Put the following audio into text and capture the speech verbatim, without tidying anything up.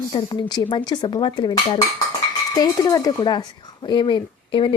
తరపు నుంచి మంచి శుభవార్తలు వింటారు. స్నేహితుల వద్ద కూడా ఏమైనా ఏమైనా.